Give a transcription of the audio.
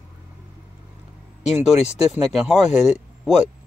Even though they stiff-necked and hard-headed, what?